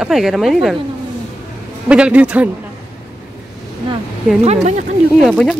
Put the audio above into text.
Apa ya namanya ini, Dal? Banyak di hutan. Nah, ya, ini kan banyak kan di hutan. Iya, banyak.